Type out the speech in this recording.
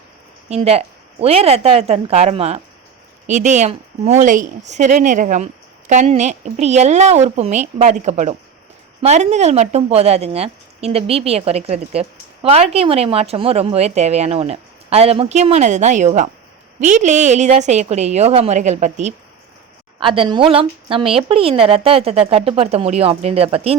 இந்த உயர் ரத்த அழுத்தம் காரணமாக இதயம், மூளை, சிறுநீரகம், கண் இப்படி எல்லா உறுப்புமே பாதிக்கப்படும். மருந்துகள் மட்டும் போதாதுங்க இந்த பிபியை குறைக்கிறதுக்கு. வாழ்க்கை முறை மாற்றமும் ரொம்பவே தேவையான ஒன்று. அதில் முக்கியமானது தான் யோகா. வீட்டிலேயே எளிதாக செய்யக்கூடிய யோகா முறைகள் பற்றி, அதன் மூலம் நம்ம எப்படி இந்த ரத்த அழுத்தத்தை கட்டுப்படுத்த முடியும் அப்படின்றத பற்றி.